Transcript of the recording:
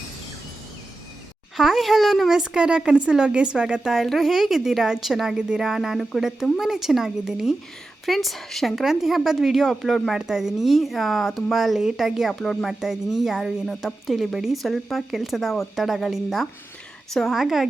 Hi, hello, ನಮಸ್ಕಾರ. ಕನಸುಲೋಗೆ ಸ್ವಾಗತ. ಎಲ್ಲರೂ ಹೇಗಿದ್ದೀರಾ? ಚೆನ್ನಾಗಿದ್ದೀರಾ? ನಾನು ಕೂಡ ತುಂಬಾ ಚೆನ್ನಾಗಿದ್ದೀನಿ. ಫ್ರೆಂಡ್ಸ್, ಸಂಕ್ರಾಂತಿ ಹಬ್ಬದ ವಿಡಿಯೋ ಅಪ್ಲೋಡ್ ಮಾಡ್ತಾಯಿದ್ದೀನಿ. ತುಂಬ ಲೇಟಾಗಿ ಅಪ್ಲೋಡ್ ಮಾಡ್ತಾಯಿದ್ದೀನಿ. ಯಾರು ಏನೋ ತಪ್ಪು ತಿಳಿಬೇಡಿ, ಸ್ವಲ್ಪ ಕೆಲಸದ ಒತ್ತಡಗಳಿಂದ. ಸೊ ಹಾಗಾಗಿ.